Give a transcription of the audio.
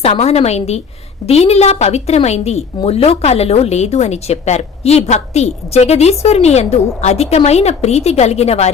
సమానమైంది, దీనిలా పవిత్రమైంది ముల్లోకాలలో లేదు అని చెప్పారు. ఈ భక్తి జగదీశ్వరుని యందు అధికమైన ప్రీతి కలిగిన వారి.